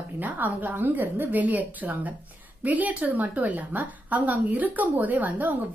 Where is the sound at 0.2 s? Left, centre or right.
Right.